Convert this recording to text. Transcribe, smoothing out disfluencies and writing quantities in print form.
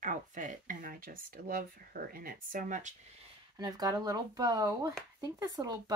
outfit, and I just love her in it so much. And I've got a little bow. I think this little bow